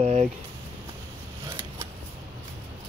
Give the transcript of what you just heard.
Bag.